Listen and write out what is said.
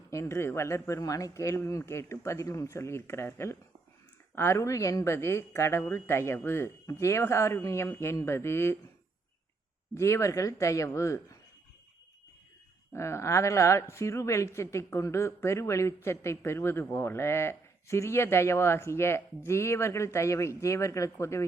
என்று வள்ளற் பெருமானை கேள்வியும் கேட்டு பதிலும் சொல்லியிருக்கிறார்கள். அருள் என்பது கடவுள் தயவு, ஜீவகாருண்யம் என்பது ஜீவர்கள் தயவு. ஆதலால் சிறு வெளிச்சத்தை கொண்டு பெரு வெளிச்சத்தை பெறுவது போல சிறிய தயவாகிய ஜீவர்கள் தயவை, ஜீவர்களுக்கு உதவி.